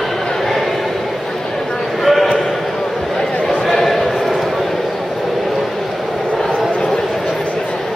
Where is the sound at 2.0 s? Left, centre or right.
Centre.